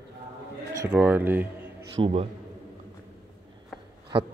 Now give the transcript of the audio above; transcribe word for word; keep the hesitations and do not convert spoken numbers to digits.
Chiroyli shuba.